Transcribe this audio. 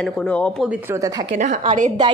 কোনো অপবিত্রতা থাকে না। আর এর দায়।